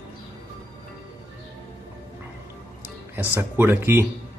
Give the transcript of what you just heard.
Essa cor aqui.